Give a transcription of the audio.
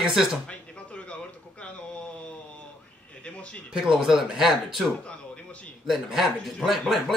System. Piccolo was letting him have it too. Letting him have it. Just blam, blam, blam.